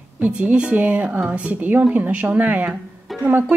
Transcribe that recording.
以及一些洗涤用品的收纳呀。那么柜。